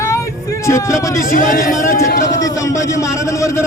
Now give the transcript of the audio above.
छत्रपती शिवाजी महाराज, छत्रपती संभाजी महाराजांवर जर